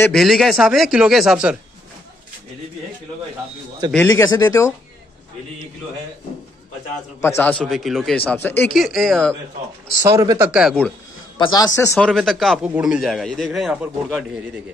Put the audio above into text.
ये भेली का हिसाब है या किलो के हिसाब सर? भेली भी है, किलो का हिसाब भी हुआ। तो भेली कैसे देते हो? भेली 1 किलो है 50 रुपए। 50 रुपए किलो के हिसाब से। एक ही 100 रुपए तक का है गुड़, 50 से 100 रुपए तक का आपको गुड़ मिल जाएगा। ये देख रहे हैं यहाँ पर गुड़ का ढेर, ये देखिए।